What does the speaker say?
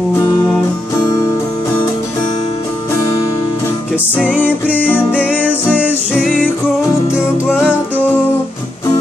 Que eu sempre desejei com tanto ardor.